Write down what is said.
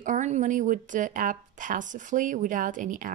Earn money with the app passively without any